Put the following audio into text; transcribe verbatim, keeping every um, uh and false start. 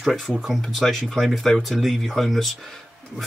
Straightforward compensation claim if they were to leave you homeless.